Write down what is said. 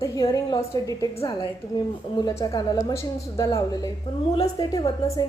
तर hearing लॉसचे detect झाला आहे, तुम्ही मुलाच्या कानाला मशीनसुद्धा लावलेलं आहे, पण मुलंच ते ठेवत नसेल.